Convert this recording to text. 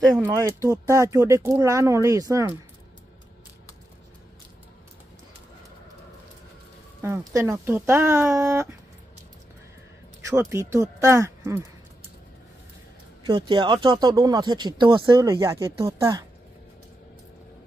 Thế hôm nói tôi ta cho đây cú lá nó lì sao? Tên nó tôi ta chua tí tôi ta. Cho chị ở cho tao đúng nó thế chỉ tôi xíu rồi dạ chị tôi ta.